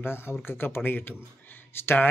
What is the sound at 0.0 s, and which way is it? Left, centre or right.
A man's voice, left.